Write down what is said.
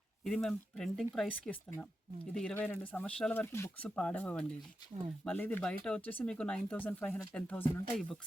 ఇది మేము ప్రింటింగ్ ప్రైస్కి ఇస్తున్నాం. ఇది 22 సంవత్సరాల వరకు బుక్స్ పాడవండి ఇది. మళ్ళీ ఇది బయట వచ్చేసి మీకు 9,500, 10,000 ఉంటాయి ఈ బుక్స్.